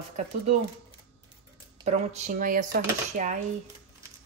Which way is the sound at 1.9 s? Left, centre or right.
Centre.